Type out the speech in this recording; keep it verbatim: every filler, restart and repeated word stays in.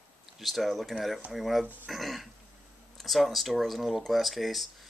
Just uh, looking at it, I mean, when I saw it in the store, it was in a little glass case.